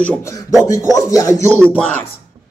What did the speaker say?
But because they are Yorubas.